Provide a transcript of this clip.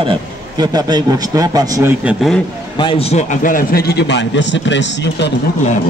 Que também gostou, passou a entender, mas agora vende demais, desse precinho todo mundo leva.